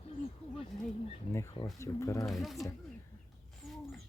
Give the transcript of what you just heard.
Не хоче, впирається.